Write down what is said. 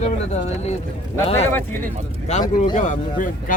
কাম করবো কেমন?